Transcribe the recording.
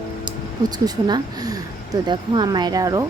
পুচকু সোনা। তো দেখো আমায়েরা আরও।